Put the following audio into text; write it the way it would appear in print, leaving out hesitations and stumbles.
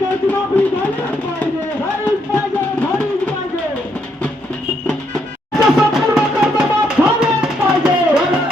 माफी झालीच पाहिजे, झालीच पाहिजे, झालीच पाहिजे. संपूर्ण कर्जमाफ झालेच पाहिजे.